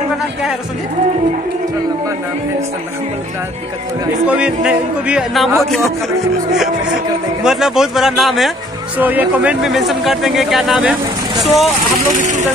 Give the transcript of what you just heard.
का नाम क्या है रोशन जी? लंबा नाम है, इसका नाम बोलना दिक्कत होगा। इनको भी नाम मतलब बहुत बड़ा नाम है। सो ये कमेंट में मेंशन कर देंगे क्या नाम है। सो हम लोग स्कूल।